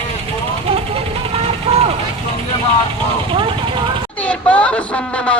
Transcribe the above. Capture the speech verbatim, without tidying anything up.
తీర్పు. తెస్తుంది.